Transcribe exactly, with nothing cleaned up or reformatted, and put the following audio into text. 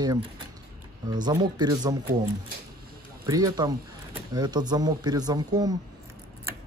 Замок перед замком. При этом этот замок перед замком.